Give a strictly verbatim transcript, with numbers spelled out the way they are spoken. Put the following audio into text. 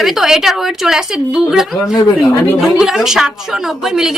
তো এটার ওয়েট চলে আসছে দু গ্রাম দু গ্রাম সাতশো নব্বই মিলিগ্রাম।